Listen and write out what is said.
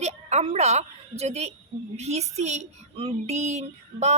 আমরা যদি VC, dean বা।